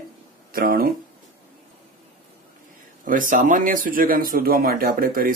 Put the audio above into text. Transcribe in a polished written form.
93. હવે સામાન્ય સૂચકાંક શોધવા માટે આપણે કરી.